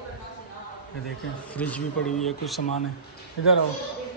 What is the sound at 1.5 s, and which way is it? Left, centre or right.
A man's voice, centre.